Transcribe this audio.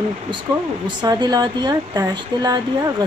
उसको गुस्सा दिला दिया, तैश दिला दिया।